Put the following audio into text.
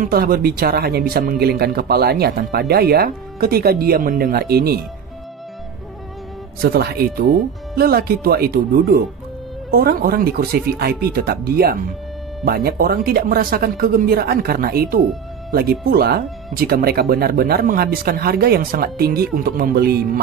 Telah berbicara hanya bisa menggelengkan kepalanya tanpa daya ketika dia mendengar ini. Setelah itu, lelaki tua itu duduk. Orang-orang di kursi VIP tetap diam. Banyak orang tidak merasakan kegembiraan karena itu. Lagi pula, jika mereka benar-benar menghabiskan harga yang sangat tinggi untuk membeli.